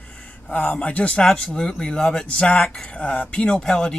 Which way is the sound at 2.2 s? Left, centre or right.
Left.